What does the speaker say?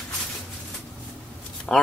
All